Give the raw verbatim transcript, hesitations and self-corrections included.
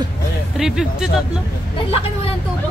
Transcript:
three fifty tatlo. Ang laki mo ng tubo.